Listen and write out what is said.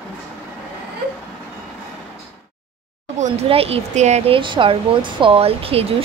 বন্ধুরা, ইফতারের শরবত, ফল, খেজুর।